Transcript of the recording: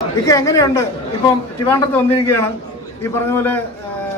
ഇക്ക എങ്ങനെയുണ്ട് ഇപ്പം ട്രിവാൻഡ്രത്ത് വന്നിരിക്കുകയാണ്? ഈ പറഞ്ഞ പോലെ.